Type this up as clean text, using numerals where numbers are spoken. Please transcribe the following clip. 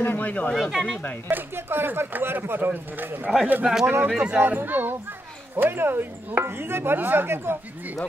मैले के कर खुवाएर पठाउनु अहिले होइन, हिजै भनिसकेको।